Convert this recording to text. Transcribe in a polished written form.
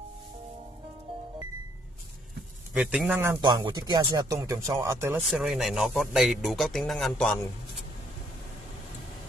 Về tính năng an toàn của chiếc Kia Cerato 1.6 AT Luxury này, nó có đầy đủ các tính năng an toàn.